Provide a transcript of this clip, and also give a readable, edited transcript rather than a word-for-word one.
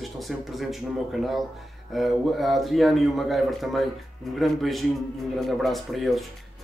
Estão sempre presentes no meu canal. A Adriana e o MacGyver também, um grande beijinho e um grande abraço para eles.